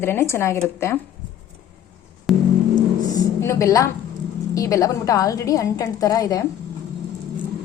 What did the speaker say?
ಚೆನ್ನಾಗಿರುತ್ತೆ. ಇನ್ನು ಬೆಲ್ಲ, ಈ ಬೆಲ್ಲ ಬಂದ್ಬಿಟ್ಟು ಆಲ್ರೆಡಿ ಅಂಟಂಟು ಥರ ಇದೆ.